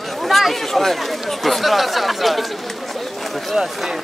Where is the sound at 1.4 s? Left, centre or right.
Centre.